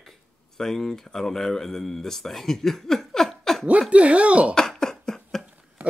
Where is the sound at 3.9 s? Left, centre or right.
Right.